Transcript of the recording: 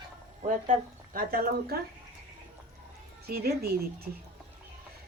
ও একটা কাঁচা লঙ্কা চিড়ে দিয়ে দিচ্ছি।